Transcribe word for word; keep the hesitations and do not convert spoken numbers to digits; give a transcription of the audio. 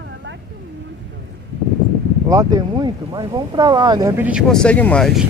Lá tem muito. Lá tem muito, mas vamos pra lá, de repente a gente consegue mais.